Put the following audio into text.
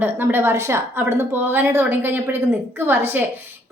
നമ്മുടെ വർഷ അവിടുന്ന് പോകാനായിട്ട് തുടങ്ങിക്കഴിഞ്ഞപ്പോഴേക്ക് നിൽക്ക് വർഷേ.